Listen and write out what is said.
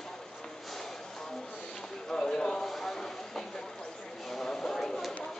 We do all our favorite places.